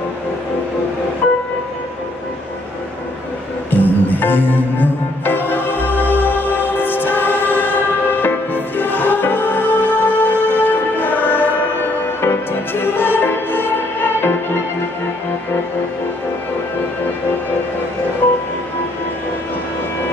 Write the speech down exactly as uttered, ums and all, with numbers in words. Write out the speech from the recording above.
In him.